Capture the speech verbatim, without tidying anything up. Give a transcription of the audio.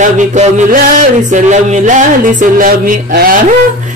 Love me, call me Lalisa, love me, Lalisa, love me, ah.